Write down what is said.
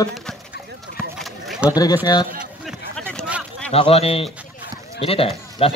Rodriguez ngayon. Nakuha ni Benitez. Last.